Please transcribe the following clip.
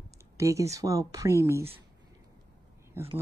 Big and swole preemies.